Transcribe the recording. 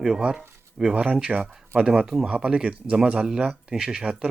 व्यवहारांच्या माध्यमातून महापालिकेत जमा झालेल्या 376.